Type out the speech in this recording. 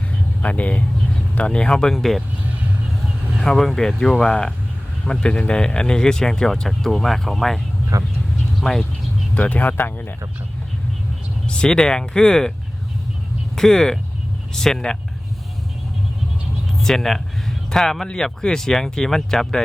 อันนี้ตอนนี้เฮาเบิ่งเบสเฮาเบิ่งเบสอยู่ว่ามันเป็นจังไดอันนี้คือเสียงที่ออกจากตู้มาเข้าไมค์ ครับ ไมค์ตัวที่เฮาตั้งอยู่เนี่ย ครับครับ สีแดงคือเส้นเนี่ยถ้ามันเรียบคือเสียงที่มันจับได้